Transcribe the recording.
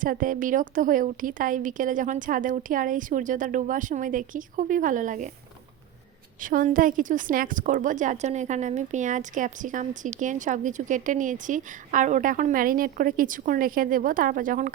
সাথে বিরক্ত হয়ে উঠি, তাই বিকেলে যখন ছাদে উঠি আর এই সূর্যটা ডুবার সময় দেখি খুবই ভালো লাগে। সন্ধ্যায় কিছু স্ন্যাক্স করব, যার জন্য এখানে আমি পেঁয়াজ, ক্যাপসিকাম, চিকেন সব কিছু কেটে নিয়েছি। আর ওটা এখন ম্যারিনেট করে কিছুক্ষণ রেখে দেবো, তারপর যখন